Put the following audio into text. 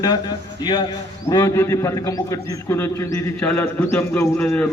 ఇక గృహజ్యోతి పథకం ఒకటి తీసుకొని వచ్చింది. ఇది చాలా అద్భుతంగా ఉన్నది.